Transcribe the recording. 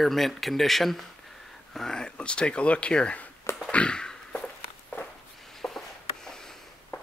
Mint condition. All right, let's take a look here.